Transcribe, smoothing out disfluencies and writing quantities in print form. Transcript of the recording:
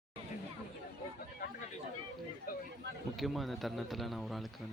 முக்கியமாக அந்த தருணத்தில் நான் ஒரு ஆளுக்கு வந்து.